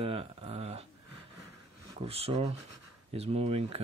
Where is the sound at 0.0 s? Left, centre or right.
Right.